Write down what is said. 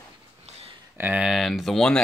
And the one that